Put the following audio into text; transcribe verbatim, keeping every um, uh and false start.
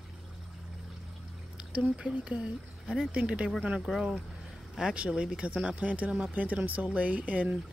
Doing pretty good. I didn't think that they were gonna grow, actually, because when I planted them, I planted them so late, and